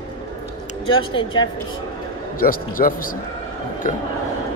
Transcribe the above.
Justin Jefferson. Justin Jefferson. Okay.